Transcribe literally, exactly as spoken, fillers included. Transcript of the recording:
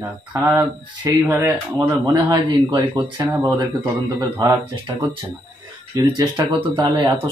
থানা সেইভাবে আমাদের মনে হয় যে ইনকোয়ারি করছে না বা ওদেরকে তদন্ত করে ধরার চেষ্টা করছে না। যদি চেষ্টা করতো তাহলে এত।